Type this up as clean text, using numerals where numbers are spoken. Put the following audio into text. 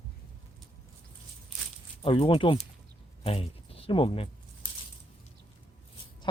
아, 요건 좀, 에이, 쓸모없네.